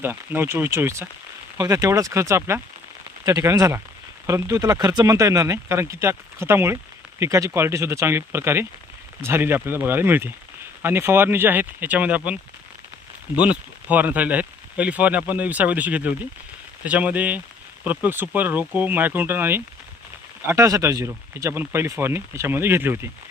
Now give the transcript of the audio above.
9-24-24चा फक्त तेवढाच खर्च आपला त्या ठिकाणी झाला, परंतु त्याला खर्च म्हणता येणार नाही, कारण की त्या खतामुळे पिकाची क्वालिटीसुद्धा चांगली प्रकारे झालेली आपल्याला बघायला मिळते. आणि फवारणी जी आहेत, याच्यामध्ये आपण दोन फवारणी झालेल्या आहेत. पहिली फवारणी आपण 20व्या दिवशी घेतली होती. त्याच्यामध्ये प्रोपेक्स सुपर, रोको, मायक्रोन्यूटन आणि 28-28-0 याची आपण पहिली फवारणी याच्यामध्ये घेतली होती.